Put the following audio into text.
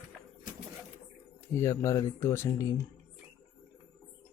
এই যে আপনারা দেখতে পাচ্ছেন ডিম।